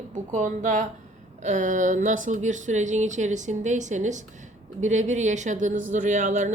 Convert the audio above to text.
Bu konuda nasıl bir sürecin içerisindeyseniz birebir yaşadığınız rüyalarınız.